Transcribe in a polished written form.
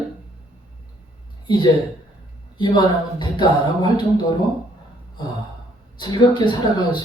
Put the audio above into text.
이제 이만하면 됐다라고 할 정도로 즐겁게 살아갈 수.